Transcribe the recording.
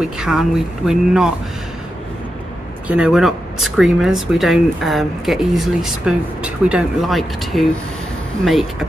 We can. We're not, you know, we're not screamers. We don't get easily spooked. We don't like to make a